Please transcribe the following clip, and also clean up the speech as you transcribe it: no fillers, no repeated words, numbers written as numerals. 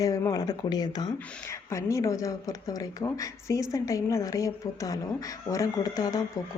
வேகமாக வளரக்கூடியது தான். பன்னீர் ரோஜாவை பொறுத்த வரைக்கும் சீசன் டைமில் நிறைய பூத்தாலும் உரம் கொடுத்தா தான் பூக்கும்.